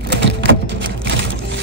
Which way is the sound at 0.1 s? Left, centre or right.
Right.